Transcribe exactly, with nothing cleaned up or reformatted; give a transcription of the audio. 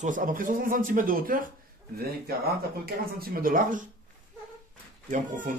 À peu près soixante centimètres de hauteur, vingt, quarante, à peu près quarante centimètres de large. Et en profondeur.